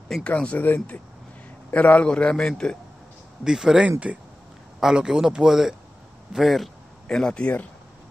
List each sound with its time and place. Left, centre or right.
0.2 s a man's voice: centre
3.4 s speech: centre
6.3 s a sound: centre
7.2 s a man's voice: centre